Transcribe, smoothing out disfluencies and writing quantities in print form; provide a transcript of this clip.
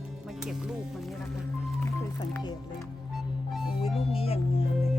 มาเก็บลูกมันเนี่ยนะคะ ไม่เคยสังเกตเลย โอ้ยลูกนี้อย่างงามเลยค่ะ